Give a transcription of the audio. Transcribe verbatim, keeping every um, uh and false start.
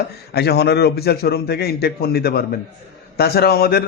এসে হনরের official showroom থেকে intact phone নিতে পারবেন। তাছাড়াও আমাদের।